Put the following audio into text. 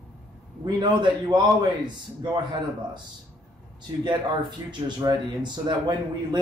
We know that you always go ahead of us to get our futures ready, and so that when we